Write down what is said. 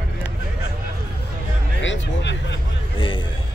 Hands will. Yeah.